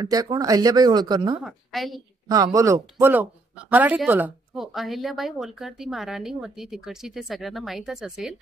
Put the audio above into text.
त्या कोण? अहिल्याबाई होळकर ना? हा, बोलो बोलो, मराठीत बोला. हो, अहिल्याबाई होळकर ती महाराणी होती तिकडची, ते सगळ्यांना माहीतच असेल.